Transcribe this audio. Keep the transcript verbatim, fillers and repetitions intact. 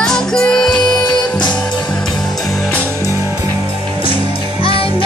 A creep. I'm